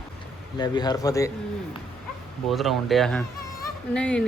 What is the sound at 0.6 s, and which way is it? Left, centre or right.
Speech, centre.